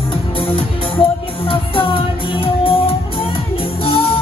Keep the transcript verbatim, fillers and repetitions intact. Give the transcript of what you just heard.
Kobik nasani.